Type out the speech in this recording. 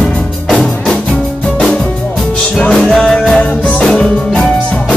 Should I resonate?